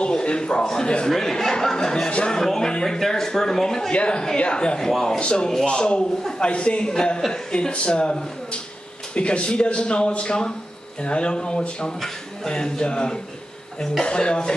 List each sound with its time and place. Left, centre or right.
0.0 s speech: left
1.1 s speech: centre
2.0 s speech: left
2.3 s speech: centre
3.9 s speech: left; by 5.2 s centre
5.2 s speech: left